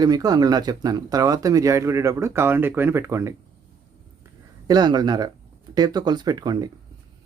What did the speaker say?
మీకు అంగుళన్నర చెప్తున్నాను. తర్వాత మీరు జాకెట్ కుట్టేటప్పుడు కావాలంటే ఎక్కువైనా పెట్టుకోండి. ఇలా అంగుళన్నర టేప్తో కొలిసి పెట్టుకోండి.